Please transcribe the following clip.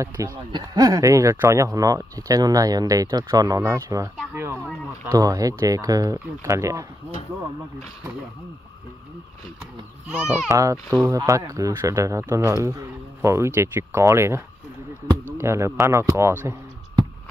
Kỳ thế cho nhau nó chỉ cho nó này vấn đề cho nó chứ mà tuổi hết chế cơ cả liệt ba tu ba cứ sợ đời nó tôi nói phổ chỉ có liền đó cho là ba nó có chứ.